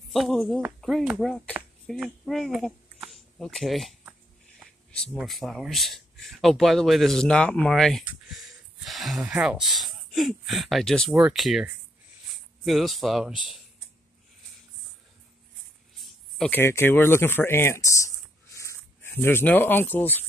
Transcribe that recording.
For the gray rock, for your gray rock. Okay, some more flowers. Oh, by the way, this is not my house. I just work here. Look at those flowers. Okay, we're looking for ants. There's no uncles.